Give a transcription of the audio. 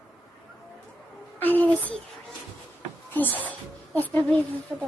А не несіть. Подождіть, я спробую.